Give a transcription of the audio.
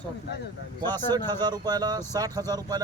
65,000 रुपयाला, 60,000 रुपयाला.